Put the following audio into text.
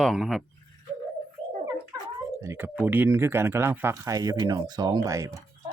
องนะครับ อันนี้กับปูดินคือกันกำลังฟักไข่อยู่พี่น้องสองใบบ่